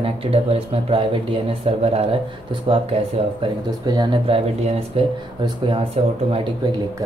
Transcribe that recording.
Connected है पर इसमें private DNS server आ रहा है, तो इसको आप कैसे ऑफ करेंगे। तो इस पर जाना है प्राइवेट DNS पे और इसको यहाँ से ऑटोमेटिक पे क्लिक।